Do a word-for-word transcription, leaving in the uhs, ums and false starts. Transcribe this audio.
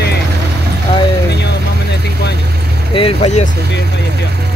Ay, Un niño más o menos de cinco años. Él fallece. Sí, él falleció.